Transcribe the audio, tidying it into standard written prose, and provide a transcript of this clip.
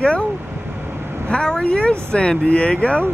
How are you, San Diego?